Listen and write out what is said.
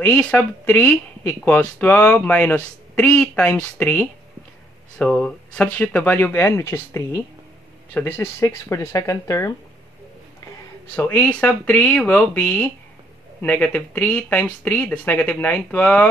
A sub 3 equals 12 minus 3 times 3. So substitute the value of n, which is 3. So this is 6 for the second term. So a sub 3 will be negative 3 times 3, that's negative 9, 12.